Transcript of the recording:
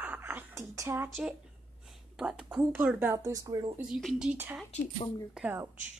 Detach it. But the cool part about this griddle is you can detach it from your couch.